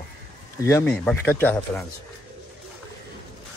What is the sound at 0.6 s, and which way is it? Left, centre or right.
Speech, centre.